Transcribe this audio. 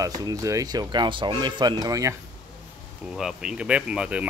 Xuống dưới chiều cao 60 phân các bác nhé. Phù hợp với những cái bếp mà từ.